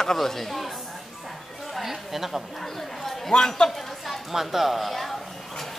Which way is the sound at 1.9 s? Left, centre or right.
Centre.